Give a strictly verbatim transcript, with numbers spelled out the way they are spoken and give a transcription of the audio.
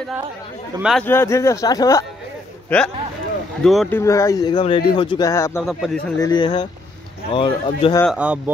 तो मैच जो है धीरे धीरे स्टार्ट होगा। दोनों टीम जो है एकदम रेडी हो चुका है, अपना अपना पोजीशन ले लिए हैं। और अब जो है आप।